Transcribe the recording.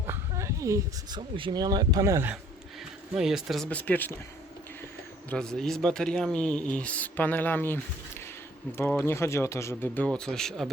I są uziemione panele. No i jest teraz bezpiecznie, drodzy, i z bateriami, i z panelami, bo nie chodzi o to, żeby było coś, aby